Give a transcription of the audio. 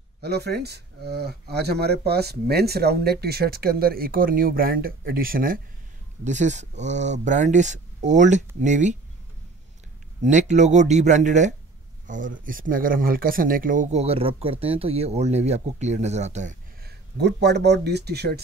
Hello friends, आज हमारे पास men's round neck T shirts के अंदर एक और new brand addition है। This is brand is Old Navy. Neck logo D branded है और इसमें अगर हम हल्का सा नेक लोगो को अगर रब करते हैं तो ये ओल्ड नेवी आपको क्लियर नज़र आता है। Good part about these T shirts.